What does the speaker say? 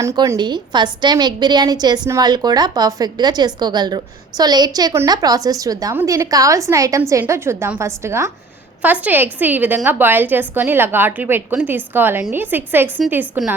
అనుకోండి, first time egg biryani చేసిన వాళ్ళు కూడా పర్ఫెక్ట్గా చేసుకోగలరు. సో లేట్ చేయకుండా ప్రాసెస్ చూద్దాము. దీనికి కావాల్సిన ఐటమ్స్ ఏంటో చూద్దాం. ఫస్ట్ ఎగ్స్ ఈ విధంగా బాయిల్ చేసుకొని ఇలా ఘాట్లు పెట్టుకుని తీసుకోవాలండి. 6 ఎగ్స్ని తీసుకున్నాను.